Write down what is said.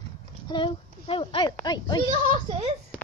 Hello. Oh, oh, oh, See the horses?